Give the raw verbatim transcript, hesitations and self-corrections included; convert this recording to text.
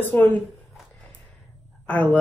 This one, I love.